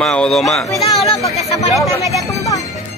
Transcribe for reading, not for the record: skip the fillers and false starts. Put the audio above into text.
Más o dos más. Cuidado, loco, que esa pared está media tumbada.